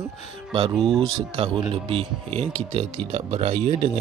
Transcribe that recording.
Baru setahun lebih ya kita tidak beraya dengan.